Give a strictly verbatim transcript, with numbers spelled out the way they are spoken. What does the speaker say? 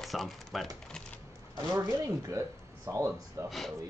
Some, but I mean, we're getting good, solid stuff at least.